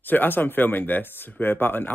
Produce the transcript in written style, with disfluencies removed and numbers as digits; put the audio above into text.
So as I'm filming this, we're about an